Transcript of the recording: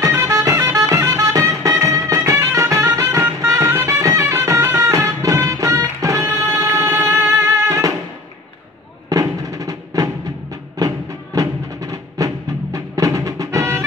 (no speech)